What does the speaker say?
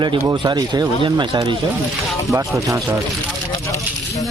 Quality બહુ સારી છે, વજનમાં સારી છે. 1266.